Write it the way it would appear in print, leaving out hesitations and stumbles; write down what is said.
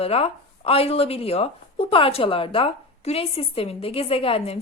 Ayrılabiliyor. Bu parçalarda Güneş sisteminde gezegenlerin